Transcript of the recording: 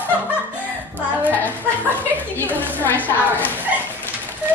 Flower. Okay. You go for my shower.